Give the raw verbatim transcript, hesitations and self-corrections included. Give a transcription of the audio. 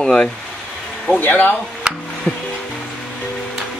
Mọi người. Con dẹo đâu?